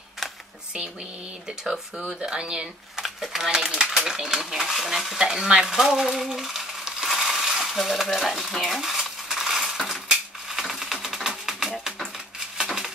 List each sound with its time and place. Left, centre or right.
1.6 s speech: centre
3.0 s speech: centre
5.7 s a sound: centre